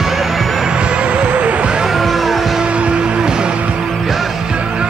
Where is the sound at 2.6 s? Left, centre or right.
Right.